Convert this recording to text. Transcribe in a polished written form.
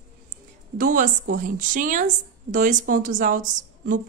Duas correntinhas, 2 pontos altos no